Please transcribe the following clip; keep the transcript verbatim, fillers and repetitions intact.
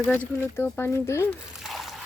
গাছগুলোতেও পানি দিই।